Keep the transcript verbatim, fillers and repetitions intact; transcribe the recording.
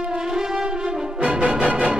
(no speech)